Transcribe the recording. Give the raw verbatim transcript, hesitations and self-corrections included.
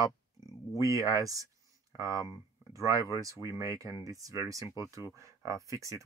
We as um, drivers, we make, and it's very simple to uh, fix it.